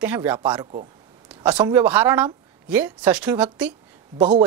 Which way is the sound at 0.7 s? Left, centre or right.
Centre.